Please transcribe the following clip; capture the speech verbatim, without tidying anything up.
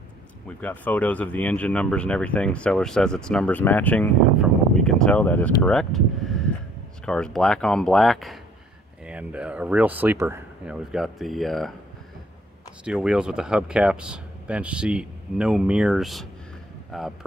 We've got photos of the engine numbers and everything. Seller says its numbers matching, and from what we can tell, that is correct. This car is black on black and a real sleeper. You know, we've got the uh, steel wheels with the hubcaps, bench seat, no mirrors, uh,